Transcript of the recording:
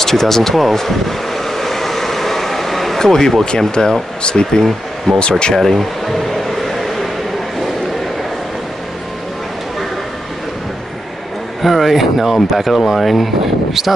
2012. A couple of people camped out, sleeping. Most are chatting. Alright, now I'm back of the line. There's not